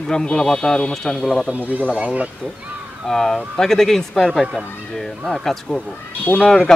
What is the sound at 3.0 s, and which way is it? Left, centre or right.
Speech, centre.